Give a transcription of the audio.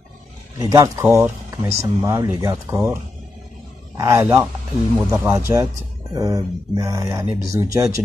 les garde-corps كما يسمى les garde-corps على المدرجات، يعني بزجاج.